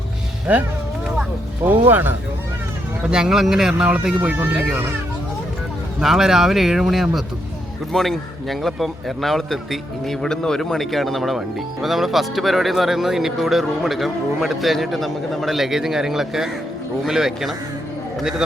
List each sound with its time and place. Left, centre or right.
0.5 s speech: right
3.0 s speech: centre
4.2 s speech: right
6.0 s speech: centre